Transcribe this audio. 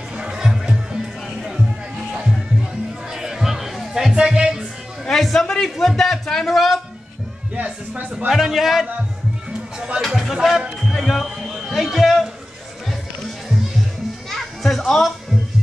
10 seconds. Hey, somebody flip that timer off. Yes, just press the button. Right on your head. Somebody press the Look up. There you go. Thank you. It says off.